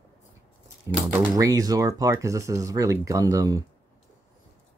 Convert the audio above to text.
You know, the Razor part, because this is really Gundam.